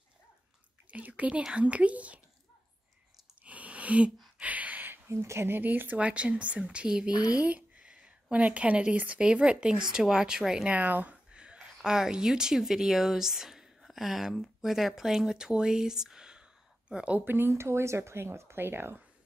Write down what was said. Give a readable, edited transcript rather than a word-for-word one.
Are you getting hungry? And Kennedy's watching some TV. One of Kennedy's favorite things to watch right now are YouTube videos where they're playing with toys or opening toys or playing with Play-Doh.